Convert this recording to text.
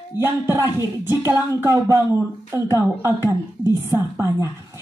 Yang terakhir, jikalau engkau bangun, engkau akan disapanya.